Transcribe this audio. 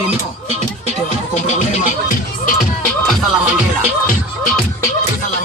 No, te vamos con problemas. Pasa la manguera. Pasa la